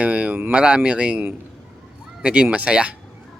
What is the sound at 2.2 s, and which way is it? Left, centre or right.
Speech, centre.